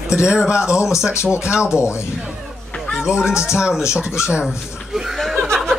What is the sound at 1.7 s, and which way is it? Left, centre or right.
Speech, left.